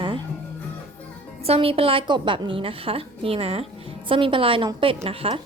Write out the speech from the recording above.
จะมีเป็นลายกบแบบนี้นะคะ นี่นะ จะมีเป็นลายน้องเป็ดนะคะ